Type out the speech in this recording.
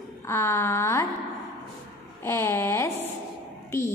R S T.